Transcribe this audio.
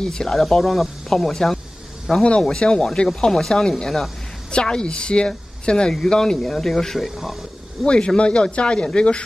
一起来的包装的泡沫箱。然后呢，我先往这个泡沫箱里面呢加一些现在鱼缸里面的这个水哈。为什么要加一点这个水？